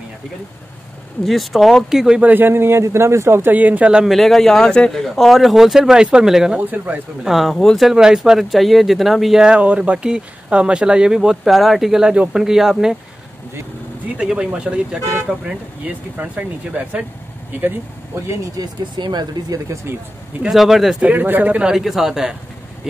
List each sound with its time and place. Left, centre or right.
1.2 s speech: centre
2.2 s a man's voice: right
3.5 s speech: centre
4.0 s speech: centre
14.1 s speech: centre
16.2 s speech: centre
18.3 s speech: right
18.9 s speech: right
19.7 s a man's voice: right
20.4 s speech: centre
21.0 s speech: right